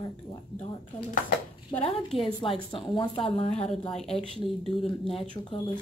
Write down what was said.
Like dark colors. But I guess like once I learn how to like actually do the natural colors.